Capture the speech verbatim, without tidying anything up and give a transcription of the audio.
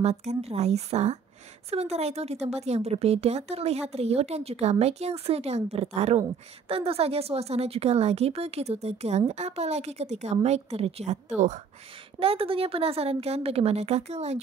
Menyelamatkan Raisa. Sementara itu di tempat yang berbeda terlihat Rio dan juga Mike yang sedang bertarung. Tentu saja suasana juga lagi begitu tegang, apalagi ketika Mike terjatuh. Dan tentunya penasaran kan bagaimanakah kelanjutan.